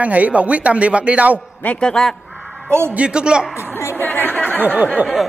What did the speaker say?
Hỷ và quyết tâm niệm Phật đi đâu? Về Cực Lạc. Ô, gì Cực Lạc.